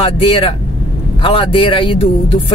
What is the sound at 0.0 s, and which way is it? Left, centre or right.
Speech, left.